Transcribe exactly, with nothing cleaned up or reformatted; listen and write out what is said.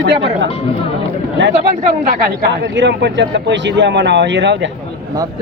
द्या बरं. नाही बंद करून टाका हे काय. ग्रामपंचायतला पैसे द्या म्हणा, हे राहू द्या.